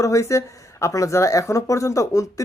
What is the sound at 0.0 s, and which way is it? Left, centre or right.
Speech, left.